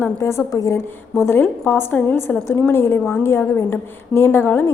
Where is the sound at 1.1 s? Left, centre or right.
Left.